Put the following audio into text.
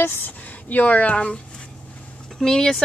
Your media.